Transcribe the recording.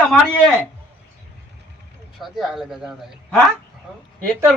અમારી એ. શાંતિ આવેલા બે જણા. હા. ખેતર.